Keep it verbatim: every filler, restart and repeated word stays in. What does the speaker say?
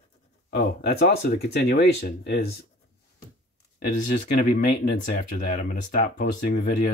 Oh, that's also the continuation, is it is just gonna be maintenance after that. I'm gonna stop posting the videos.